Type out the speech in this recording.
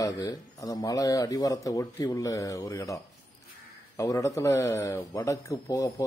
அது அந்த மலை அடிவாரத்தை ஒட்டி உள்ள ஒரு இடம். ஒரு இடத்துல வடக்கு போக போக.